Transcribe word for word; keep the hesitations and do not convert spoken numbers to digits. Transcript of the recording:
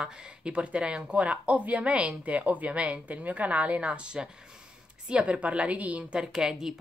Li porterei ancora. Ovviamente, ovviamente il mio canale nasce sia per parlare di Inter che di